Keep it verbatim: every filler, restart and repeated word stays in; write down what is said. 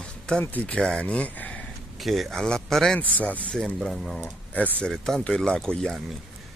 Tanti cani che all'apparenza sembrano essere tanto in là con gli anni.